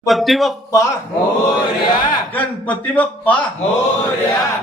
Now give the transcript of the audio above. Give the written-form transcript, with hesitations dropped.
Ganpati Bappa Morya. Ganpati Bappa Morya.